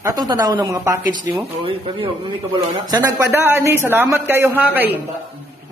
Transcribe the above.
Atong tanaw ng mga package nimo. Oy, kami og may kabalo na. Sa nagpadaan ni, salamat kayo ha kay.